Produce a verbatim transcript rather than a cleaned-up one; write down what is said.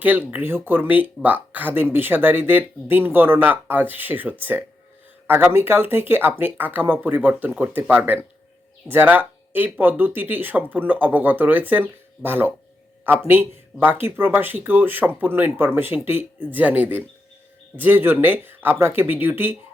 গৃহকর্মী বা খাদিম ভিসাধারীদের দিন গণনা আজ শেষ হচ্ছে। আগামীকাল থেকে আপনি আকামা পরিবর্তন করতে পারবেন। যারা এই পদ্ধতিটি সম্পূর্ণ অবগত রয়েছেন, ভালো, আপনি বাকি প্রবাসীকেও সম্পূর্ণ ইনফরমেশনটি জানিয়ে দিন। যে জন্যে আপনাকে ভিডিওটি।